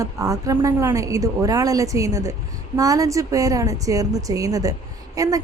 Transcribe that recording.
ആക്രമണങ്ങളാണ്. ഇത് ഒരാളല്ല ചെയ്യുന്നത്, നാലഞ്ച് പേരാണ് ചേർന്ന് ചെയ്യുന്നത്.